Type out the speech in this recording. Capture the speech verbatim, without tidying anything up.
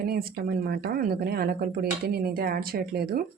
ఇష్టం అనమాట. అందుకని యాలకుల పొడి అయితే నేనైతే యాడ్ చేయట్లేదు.